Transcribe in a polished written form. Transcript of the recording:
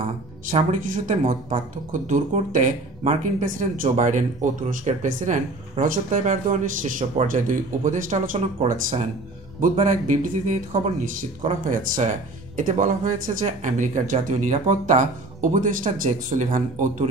সামরিক ইস্যুতে মত পার্থক্য দূর করতে মার্কিন প্রেসিডেন্ট জো বাইডেন ও তুরস্কের প্রেসিডেন্ট রজব তাইয়েপ এরদোয়ানের শীর্ষ পর্যায়ে দুই উপদেষ্টা আলোচনা করেছেন। বুধবার এক বিবৃতিতে এই খবর নিশ্চিত করা হয়েছে। এতে বলা হয়েছে যে আমেরিকার জাতীয় নিরাপত্তা উপদেষ্টা জেক সুলিভান ও।